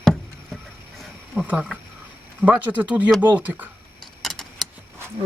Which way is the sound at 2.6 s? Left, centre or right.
Centre.